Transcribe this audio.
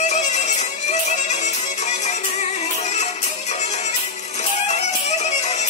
(no speech)